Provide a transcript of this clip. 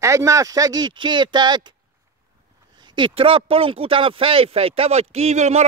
Egymást segítsétek! Itt trappolunk, utána fej-fej, te vagy kívül marad.